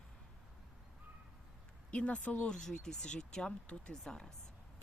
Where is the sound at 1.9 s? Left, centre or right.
Left.